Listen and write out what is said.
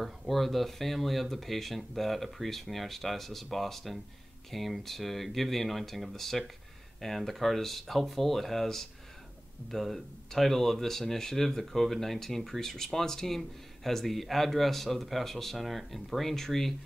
Or the family of the patient that a priest from the Archdiocese of Boston came to give the anointing of the sick. And the card is helpful. It has the title of this initiative, the COVID-19 Priest Response Team, has the address of the Pastoral Center in Braintree.